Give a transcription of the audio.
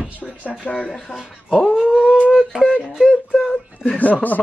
Zal ik ze klaarleggen? Oh, kijk dit dan.